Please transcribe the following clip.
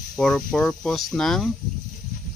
For purpose ng